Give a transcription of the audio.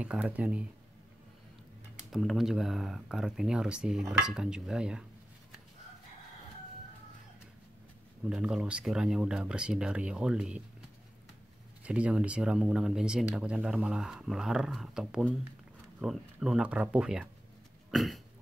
Karetnya nih teman-teman, juga karet ini harus dibersihkan juga ya. Kemudian kalau sekiranya udah bersih dari oli, jadi jangan disiram menggunakan bensin, takutnya ntar malah melar ataupun lunak rapuh ya.